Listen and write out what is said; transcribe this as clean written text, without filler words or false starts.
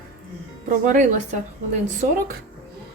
Проварилася хвилин 40.